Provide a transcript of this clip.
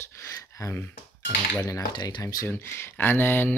I'm not running out anytime soon. And then